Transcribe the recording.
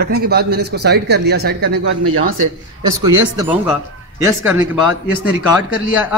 रखने के बाद मैंने इसको साइड कर लिया। साइड करने के बाद मैं यहाँ से इसको येस दबाऊंगा। येस करने के बाद इसने रिकॉर्ड कर लिया।